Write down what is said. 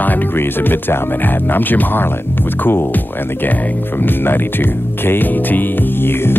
5 degrees in Midtown Manhattan. I'm Jim Harlan with Kool and the Gang from 92 KTU.